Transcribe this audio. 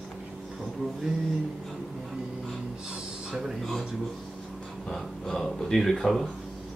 Probably maybe 7 or 8 months ago. Did he recover?